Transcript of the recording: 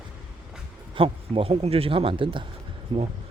뭐 홍콩 주식 하면 안 된다. 뭐.